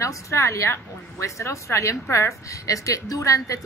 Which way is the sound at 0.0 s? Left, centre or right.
Left.